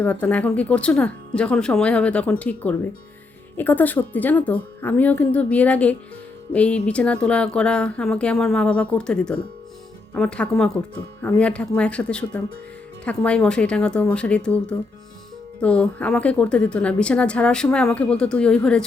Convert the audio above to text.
পারতো না, এখন কি করছো না, যখন সময় হবে তখন ঠিক করবে। এ কথা সত্যি, জানো তো। আমিও কিন্তু বিয়ের আগে এই বিছানা তোলা করা আমাকে আমার মা বাবা করতে দিত না, আমার ঠাকুমা করতো। আমি আর ঠাকুমা একসাথে শুতাম, ঠাকুমাই মশারি টাঙাতো, মশারি তুলতো, তো আমাকে করতে দিত না। বিছানা ঝাড়ার সময় আমাকে বলতো তুই ওই ঘরে।